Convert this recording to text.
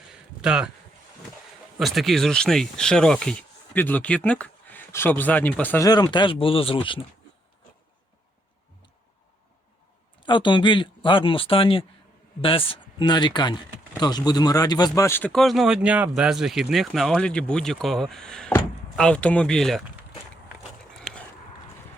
Та ось такий зручний широкий підлокітник, щоб заднім пасажирам теж було зручно. Автомобіль в гарному стані, без нарікань. Тож будемо раді вас бачити кожного дня без вихідних на огляді будь-якого автомобіля.